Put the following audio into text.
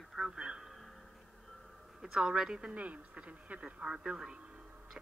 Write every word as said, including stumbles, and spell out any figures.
Programmed. It's already the names that inhibit our ability to